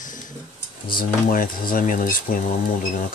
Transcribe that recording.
Занимает замена дисплейного модуля на